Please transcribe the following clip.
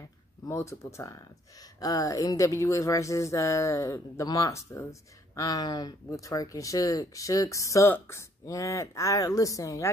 Multiple times. NWX versus the Monsters. With Twerk and Suge. Suge sucks. Yeah, I listen, y'all.